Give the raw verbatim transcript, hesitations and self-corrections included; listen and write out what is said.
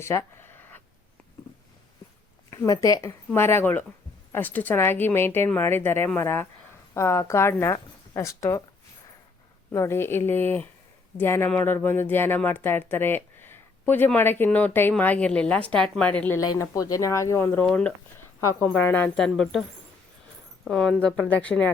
ಮತ್ತು ಮರಗಳು ಅಷ್ಟು ಚೆನ್ನಾಗಿ ಮೇಂಟೈನ್ ಮಾಡಿದ್ದಾರೆ ಮರ ಕಾಡನ್ನ ಅಷ್ಟು. ನೋಡಿ, ಇಲ್ಲಿ ಧ್ಯಾನ ಮಾಡೋರು ಬಂದು ಧ್ಯಾನ ಮಾಡ್ತಾ ಇರ್ತಾರೆ. ಪೂಜೆ ಮಾಡೋಕೆ ಇನ್ನೂ ಟೈಮ್ ಆಗಿರಲಿಲ್ಲ, ಸ್ಟಾರ್ಟ್ ಮಾಡಿರಲಿಲ್ಲ ಇನ್ನು ಪೂಜೆನೇ. ಹಾಗೆ ಒಂದು ರೌಂಡ್ ಹಾಕೊಂಬರೋಣ ಅಂತ ಅಂದ್ಬಿಟ್ಟು ಒಂದು ಪ್ರದಕ್ಷಿಣೆ.